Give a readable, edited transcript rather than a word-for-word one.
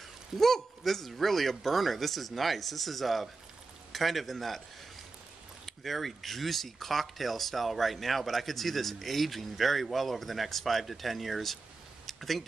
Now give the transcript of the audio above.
Woo! This is really a burner. This is nice. This is kind of in that very juicy cocktail style right now, but I could see this aging very well over the next 5 to 10 years. I think.